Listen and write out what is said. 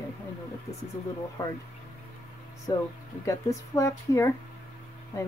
I know that this is a little hard. So we've got this flap here. I'm